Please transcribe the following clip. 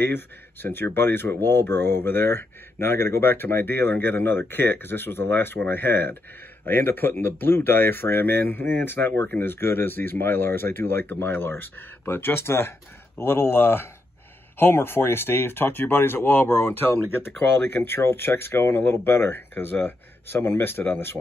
Since you're buddies with Walbro over there, now I got to go back to my dealer and get another kit because this was the last one I had. I end up putting the blue diaphragm in. It's not working as good as these Mylars. I do like the Mylars. But just a little homework for you, Steve. Talk to your buddies at Walbro and tell them to get the quality control checks going a little better because someone missed it on this one.